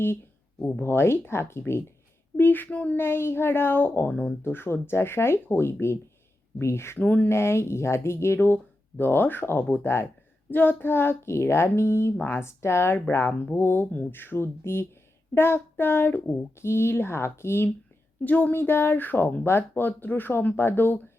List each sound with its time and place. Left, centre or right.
0.8 s speech: left
7.0 s speech: left
7.3 s speech: left
18.3 s speech: left